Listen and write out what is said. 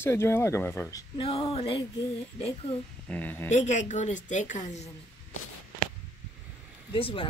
Said you ain't like them at first. No, they good. They cool. Mm-hmm. They got Golden State colors in it. This is what